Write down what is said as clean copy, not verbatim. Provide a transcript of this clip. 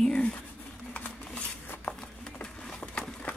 Here.